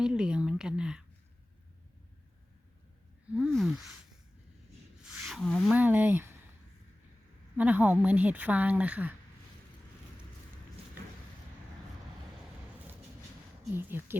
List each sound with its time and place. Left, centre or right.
0.0 s speech: centre
3.3 s speech: centre
5.1 s speech: centre
7.5 s speech: centre
13.7 s speech: centre